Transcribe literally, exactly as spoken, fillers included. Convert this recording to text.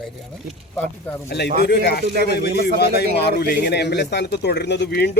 കാര്യമാണ് പാർട്ടി. അല്ല, ഇതൊരു രാഷ്ട്രീയമായി വലിയ വിവാദമായി മാറൂലേ, ഇങ്ങനെ M L A സ്ഥാനത്ത് തുടരുന്നത് വീണ്ടും?